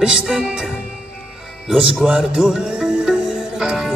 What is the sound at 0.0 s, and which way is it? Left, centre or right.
Music, centre.